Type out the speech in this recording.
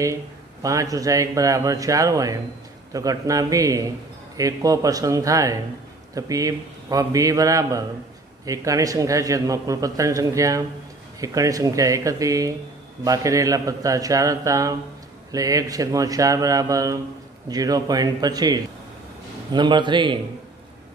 5 ઓછા 1 બરાબર 4 હોય તો ઘટના બી એકો પસંદ થાય તો પી ઓફ બી બરાબર એકાની સંખ્યા છેદમાં કુલ પત્તાની સંખ્યા. એકાની સંખ્યા 1 હતી, બાકી રહેલા પત્તા 4 હતા, એટલે 1 છેદમાં 4 બરાબર 0.25. નંબર 3.